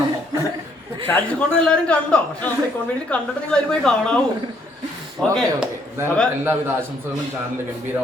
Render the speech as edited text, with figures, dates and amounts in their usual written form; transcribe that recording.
Shaji's corner എല്ലാവരും കണ്ടോ? പക്ഷെ നമ്മൾ ഇക്കോൺ മീഡിയയിൽ കണ്ടിട്ട് നിങ്ങൾ അതിൽ പോയി കാണാവൂ. ഓക്കെ. ഓക്കെ, എല്ലാവിധ ആശംസകളും. ചാനൽ ഗംഭീര.